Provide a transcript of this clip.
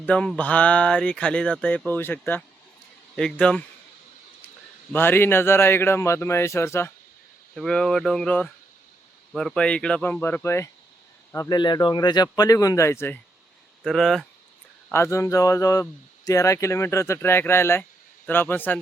एकदम भारी खाली जात आहे, पाहू शकता. एकदम भारी नजारा इकडं मदमहेश्वरचा. हे बघा, डोंगरावर बर्फ आहे, इकडं पण बर्फ आहे. आपल्याला या डोंगराच्या पलीकडून जायचं आहे. तर अजून जवळजवळ 13 किलोमीटरचा ट्रॅक राहिला आहे. तर आपण संध्या.